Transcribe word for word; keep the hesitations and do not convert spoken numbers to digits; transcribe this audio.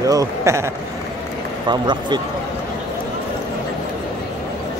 Yo. From Rockfit.